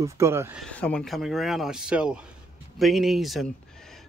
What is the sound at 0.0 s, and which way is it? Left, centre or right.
Speech, centre.